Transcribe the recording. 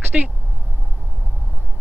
60.